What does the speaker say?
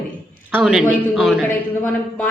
అవునండి. ఎక్కడైతుందో మనం.